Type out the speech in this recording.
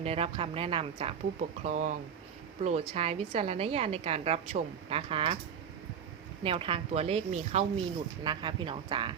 ได้รับคำแนะนำจากผู้ปกครอง โปรดใช้วิจารณญาณในการรับชมนะคะ แนวทางตัวเลขมีเข้ามีหลุดนะคะ พี่น้องจ๋า